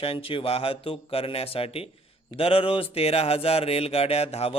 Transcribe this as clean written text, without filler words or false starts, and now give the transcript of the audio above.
वाहतूक करण्यासाठी दररोज 13,000 रेलगाड्या धावत.